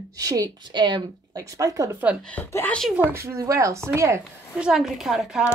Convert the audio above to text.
shaped like spike on the front, but it actually works really well. So yeah, there's Angry Caracara.